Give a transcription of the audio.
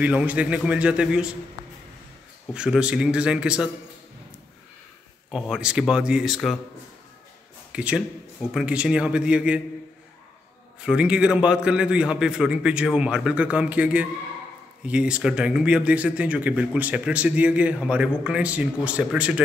Lounge देखने को मिल जाता है व्यूज़, खूबसूरत सीलिंग डिज़ाइन के साथ। और इसके बाद ये इसका kitchen, open kitchen यहाँ पे दिया गया है। फ्लोरिंग की अगर हम बात कर लें तो यहाँ पे फ्लोरिंग पे जो है वो मार्बल का काम किया गया है। ये इसका ड्राइंग रूम भी आप देख सकते हैं जो कि बिल्कुल सेपरेट से दिया गया है। हमारे वो क्लाइंट्स जिनको सेपरेट से।